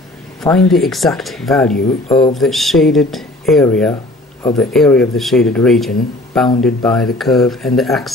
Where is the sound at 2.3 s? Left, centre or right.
Centre.